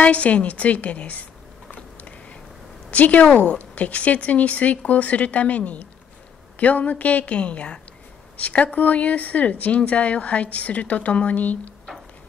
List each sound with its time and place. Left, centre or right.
0.0 s speech: left
2.9 s a woman's voice: left